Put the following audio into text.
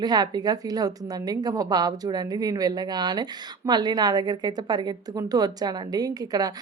హ్యాపీగా ఫీల్ అవుతుందండి. ఇంకా మా బాబు చూడండి, నేను వెళ్ళగానే మళ్ళీ నా దగ్గరికైతే పరిగెత్తుకుంటూ వచ్చాడండి. ఇంక ఇక్కడ.